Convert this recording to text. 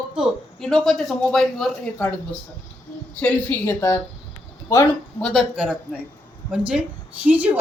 बघतो की लोक त्याच्या मोबाईलवर हे काढत बसतात, सेल्फी घेतात, पण मदत करत नाहीत. म्हणजे ही जी.